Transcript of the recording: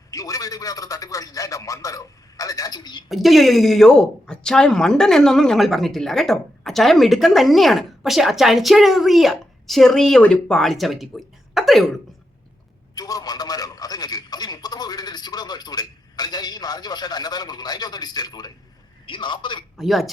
ഈ ഒരു വീട് കൂടി അത്ര തട്ടിപ്പ് കാണിക്കും. ഞാൻ എന്റെ മണ്ടനോ? അല്ല, ഞാൻ ചോദിക്കും, ഈ അയ്യോയ്യോയ്യോ, അച്ചായൻ മണ്ടൻ എന്നൊന്നും ഞങ്ങൾ പറഞ്ഞിട്ടില്ല കേട്ടോ. അച്ചായൻ മിടുക്കൻ തന്നെയാണ്. പക്ഷെ അച്ചായന് ചെറിയ ചെറിയ ഒരു പാളിച്ച പറ്റിപ്പോയി, അത്രയേ ഉള്ളൂ. യൂട്യൂബർ മണ്ടന്മാരാണോ? അത് ഞാൻ ചോദിക്കും. അത് ഈ 39 വീടിന്റെ ലിസ്റ്റ് കൂടെ ഒന്ന് എടുത്തൂടെ? അല്ലെങ്കിൽ ഞാൻ ഈ 4-5 വർഷമായിട്ട് അന്നദാനം കൊടുക്കുന്നു, അതിന്റെ ഒന്ന് ലിസ്റ്റ് എടുത്തൂടെ? ഈ 40 അയ്യോ.